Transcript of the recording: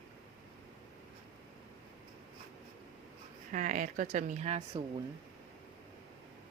5แอดก็จะมี50